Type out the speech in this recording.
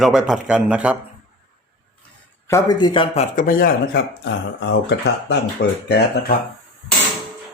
เราไปผัดกันนะครับ ครับวิธีการผัดก็ไม่ยากนะครับเอากระทะตั้งเปิดแก๊สนะครับ